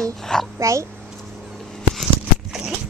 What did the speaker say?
Right?